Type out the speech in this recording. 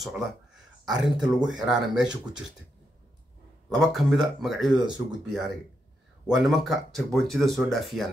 Socda arrinta lagu xiraana meesha ku jirta. Laba ka mida magacyadoodan soo gudbiya aniga, waa nimanka checkpointiyada soo dhaafiyaan.